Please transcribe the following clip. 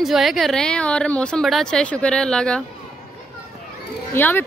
Enjoy कर रहे हैं और मौसम बड़ा अच्छा है, शुक्र है अल्लाह का। यहाँ पे।